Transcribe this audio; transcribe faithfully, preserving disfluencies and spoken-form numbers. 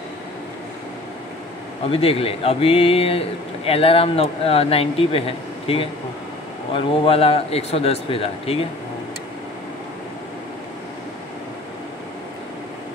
अभी देख ले, अभी अलार्म नाइन्टी पे है, ठीक है, और वो वाला एक सौ दस पे था, ठीक है।